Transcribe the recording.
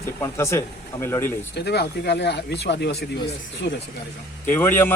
જે પણ થશે અમે લડી લઈશું. ચૈતરભાઈ, આવતીકાલે વિશ્વ આદિવાસી દિવસ, શું રહેશે કાર્યક્રમ? કેવડિયામાં.